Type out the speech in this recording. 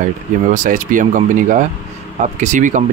ये मेरे पास HPM company का है, आप किसी भी कंपनी।